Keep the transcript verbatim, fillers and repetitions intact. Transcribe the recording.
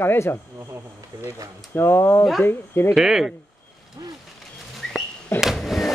Cabeza. No, qué elegancia. No, sí, tiene que... Sí.